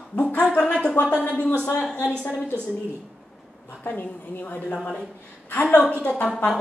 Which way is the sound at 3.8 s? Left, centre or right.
Left.